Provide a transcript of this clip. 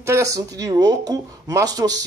Interessante de Rocco Mastro.